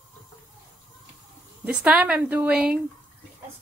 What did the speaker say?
This time I'm doing